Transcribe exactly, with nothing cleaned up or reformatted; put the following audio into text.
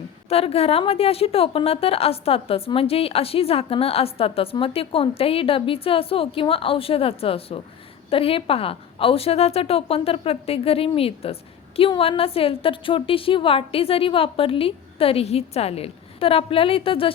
तर घरामध्ये अशी टोपणं तर असतातच, म्हणजे अशी झाकणं असतातच, मग ते कोणत्याही डबीचं असो किंवा औषधाचं असो. तर हे पहा, औषधाचं टोपण तर प्रत्येक घरी मिळतंच, किंवा नसेल तर छोटीशी वाटी जरी वापरली तरीही चालेल. तर आपल्याला इथं जशी